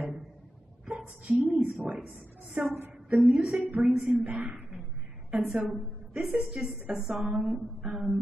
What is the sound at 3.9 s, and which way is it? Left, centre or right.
A woman's voice, centre.